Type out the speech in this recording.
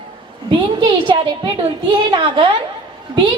Bin के इशारे पे डुलती है नागन, bin.